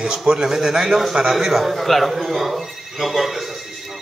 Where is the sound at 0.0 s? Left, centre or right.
Centre.